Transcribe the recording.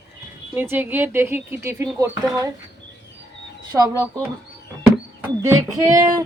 নিচে গিয়ে দেখি কি টিফিন করতে হয়, সব রকম দেখে।